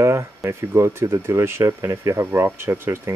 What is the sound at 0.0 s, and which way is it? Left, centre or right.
Speech, right.